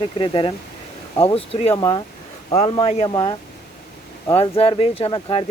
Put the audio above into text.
Teşekkür ederim. Avusturya'ma, Almanya'ma, Azerbaycan'a kardeş.